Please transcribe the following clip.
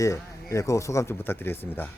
예, 그 소감 좀 부탁드리겠습니다.